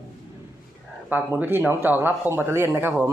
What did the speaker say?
ปักหมุดไว้ที่หนองจอกรับคมปัตเตอร์เลียนนะครับผม